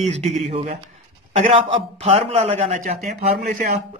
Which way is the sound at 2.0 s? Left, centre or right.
Right.